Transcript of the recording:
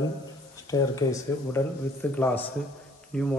Staircase wooden with glass new.